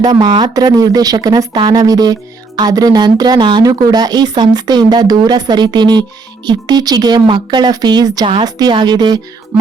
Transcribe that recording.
ಮಾತ್ರ ನಿರ್ದೇಶಕನ ಸ್ಥಾನವಿದೆ. ಆದ್ರೆ ನಂತರ ನಾನು ಕೂಡ ಈ ಸಂಸ್ಥೆಯಿಂದ ದೂರ ಸರಿತೀನಿ. ಇತ್ತೀಚೆಗೆ ಮಕ್ಕಳ ಫೀಸ್ ಜಾಸ್ತಿ ಆಗಿದೆ.